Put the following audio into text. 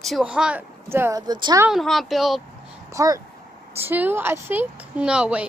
To haunt the town haunt build part 2, I think? No, wait.